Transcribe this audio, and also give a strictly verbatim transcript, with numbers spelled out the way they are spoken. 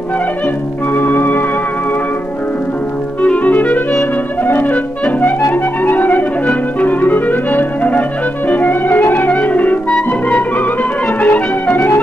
(no speech)